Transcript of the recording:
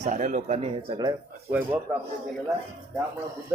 साऱ्या लोकांनी हे सगळं वैभव प्राप्त केलेलं आहे. त्यामुळे बुद्ध.